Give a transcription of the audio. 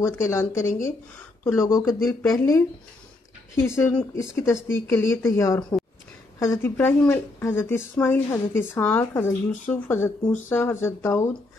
का ऐलान करेंगे तो लोगों के दिल पहले ही से इसकी तस्दीक के लिए तैयार हों। हज़रत इब्राहिम, हज़रत इस्माइल, हज़रत इसहाक, हज़रत यूसुफ, हज़रत मूसा, हज़रत दाऊद।